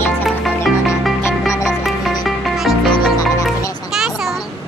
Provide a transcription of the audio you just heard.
Meron silang mga folder, no, na kahit gumagalaw sila, hindi sila gagalaw kasi meron silang Kaso,